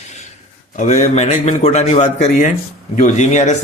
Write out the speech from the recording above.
હવે મેનેજમેન્ટ કોટાની વાત કરીએ. જો જીએમઈઆરએસ.